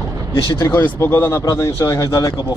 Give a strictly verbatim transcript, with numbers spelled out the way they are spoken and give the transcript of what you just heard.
Jeśli tylko jest pogoda, naprawdę nie trzeba jechać daleko, bo